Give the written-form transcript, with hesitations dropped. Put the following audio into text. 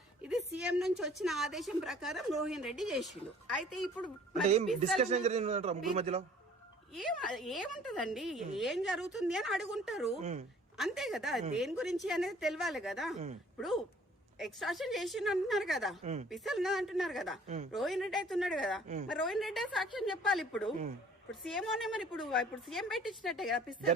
ఇది సీఎం నుంచి వచ్చిన ఆదేశం ప్రకారం రోహిన్ రెడ్డి చేసిండు. అయితే ఇప్పుడు అంటే ఏం డిస్కషన్ జరిగిందంటారు ముగ్గురు మధ్యలో? ఏముంటదండి, ఏం జరుగుతుంది అని అడుగుంటారు అంతే కదా. దేని గురించి అనేది తెలియాలి కదా. ఇప్పుడు ఎక్స్ట్రాషన్ చేసిండు అంటున్నారు కదా, పిస్తల్ ఉన్నది అంటున్నారు కదా, రోహిన్ రెడ్డి అయితే ఉన్నాడు కదా, మరి రోహిన్ రెడ్డి సాక్ష్యం చెప్పాలి. ఇప్పుడు సీఎంఓనే మరి ఇప్పుడు సీఎం పెట్టించినట్టే కదా పిస్తల్.